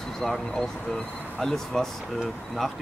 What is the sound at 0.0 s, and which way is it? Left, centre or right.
Speech, centre.